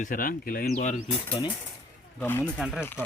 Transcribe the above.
చూసారా, ఈ line bar చూసుకొని ఇంకా ముందు సెంటర్ వేసుకోవాలి.